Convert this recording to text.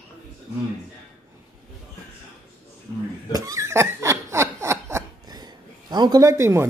I don't collect any money.